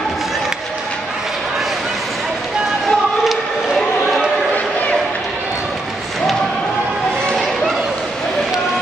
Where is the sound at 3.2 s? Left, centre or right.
Centre.